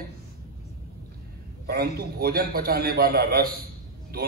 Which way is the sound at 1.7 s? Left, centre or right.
Right.